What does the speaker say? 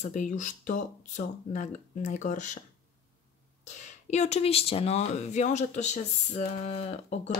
Sobie już to, co najgorsze. I oczywiście, no, wiąże to się z ogromnym.